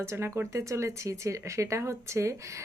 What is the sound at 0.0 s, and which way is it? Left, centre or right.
Speech, right.